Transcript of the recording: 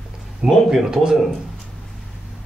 文句言うのは当然なんだ。